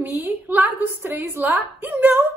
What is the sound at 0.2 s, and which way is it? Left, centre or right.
A woman's voice, right.